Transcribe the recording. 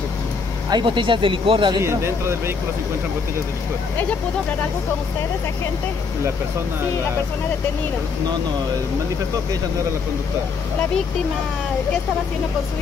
¿Hay botellas de licor adentro? Sí, dentro del vehículo se encuentran botellas de licor. ¿Ella pudo hablar algo con ustedes, agente? La persona... Sí, la persona detenida. No, manifestó que ella no era la conductora. La víctima, ¿qué estaba haciendo con su